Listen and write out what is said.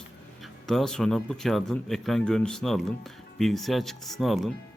Daha sonra bu kağıdın ekran görüntüsünü alın, bilgisayar çıktısını alın.